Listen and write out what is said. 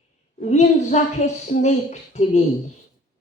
Він захисник твій.